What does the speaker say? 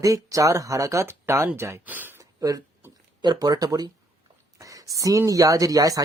4 হারাকাত টান যায়। এর পরেরটা পড়ি। সিন ইয়াজের ইয়ায়।